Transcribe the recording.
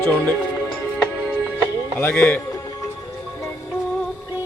చూడండి. అలాగే.